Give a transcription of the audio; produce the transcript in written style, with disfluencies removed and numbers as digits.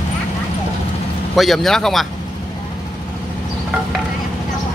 Quay giùm cho nó không à.